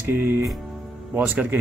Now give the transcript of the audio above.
की पॉज करके।